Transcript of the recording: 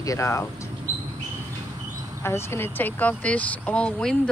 Get out. I was gonna take off this old window.